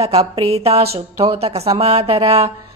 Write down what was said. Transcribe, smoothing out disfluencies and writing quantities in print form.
Preetha శుద్ధోదక సమాదరా.